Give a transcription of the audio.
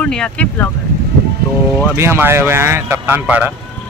पूर्णिया के ब्लॉगर। तो अभी हम आए हुए हैं कप्तान पाड़ा।